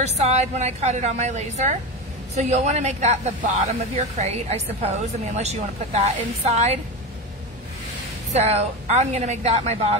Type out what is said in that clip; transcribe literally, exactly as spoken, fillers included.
Side when I cut it on my laser. So you'll wanna make that the bottom of your crate, I suppose. I mean, unless you wanna put that inside. So I'm gonna make that my bottom.